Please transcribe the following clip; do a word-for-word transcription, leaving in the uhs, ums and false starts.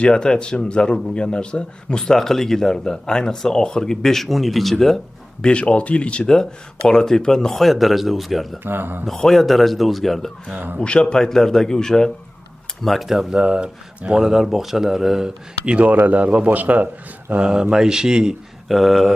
Jihati aytishim zarur bo'lgan narsa, mustaqillik yillarida, ayniqsa oxirgi besh o'n yil ichida, besh olti yil ichida Qoratepa nihoyat darajada o'zgardi. Nihoyat darajada o'zgardi. O'sha paytlardagi o'sha maktablar, bolalar bog'chalari, idoralar va boshqa e, maishiy e,